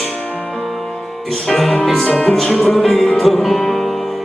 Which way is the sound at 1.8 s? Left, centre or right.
Centre.